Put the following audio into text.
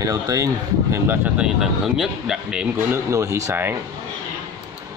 Đầu tiên thì chúng ta sẽ đi từ thứ nhất, đặc điểm của nước nuôi thủy sản.